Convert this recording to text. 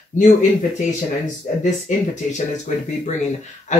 New invitation, and this invitation is going to be bringing a